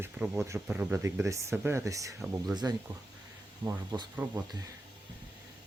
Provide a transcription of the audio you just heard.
Пробувати, щоб переробляти, якби десь себе, десь або близенько. Можна було спробувати.